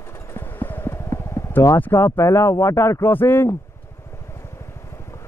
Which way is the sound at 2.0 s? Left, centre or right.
Left.